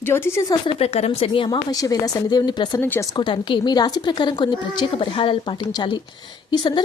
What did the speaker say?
జ్యోతిష శాస్త్ర ప్రకారం శని అమావాస్య వేళ శనిదేవుని ప్రసన్నం చేసుకోవడానికి మీ రాశి ప్రకారం కొన్ని ప్రత్యేక పరిహారాలు పాటించాలి. ఈ సందర్భంగా.